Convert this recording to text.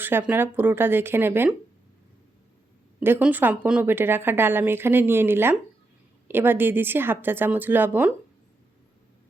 আপনারা পুরোটা দেখে নেবেন। দেখুন, সম্পূর্ণ বেটে রাখা ডাল আমি এখানে নিয়ে নিলাম। এবার দিয়ে দিচ্ছি হাফ চা চামচ লবণ।